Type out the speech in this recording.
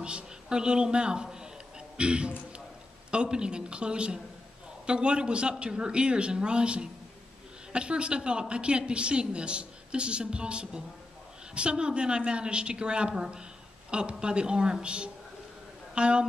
Her little mouth opening and closing. The water was up to her ears and rising. At first I thought, I can't be seeing this. This is impossible. Somehow then I managed to grab her up by the arms. I almost